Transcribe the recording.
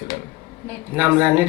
না, আমরা।